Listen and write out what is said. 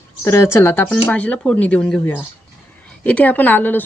तर चला आता आपण भाजीला फोडणी देऊन घेऊया. इथे आपण आलं लसूण.